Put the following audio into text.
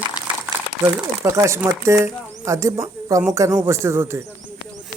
प्रकाश मत्ते आदी प्रामुख्याने उपस्थित होते.